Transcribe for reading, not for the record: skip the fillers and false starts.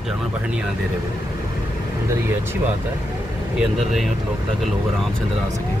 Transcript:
जानवर बाहर नहीं आने दे रहे वो अंदर। ये अच्छी बात है कि अंदर रहे हैं लोग, ताकि लोग आराम से अंदर आ सकें।